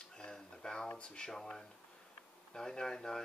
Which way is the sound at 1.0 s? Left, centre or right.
Centre.